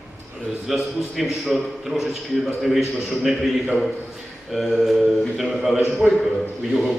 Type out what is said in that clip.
В зв'язку з тим, що трошечки у нас не вийшло, щоб не приїхав Віктор Михайлович Бойко, у його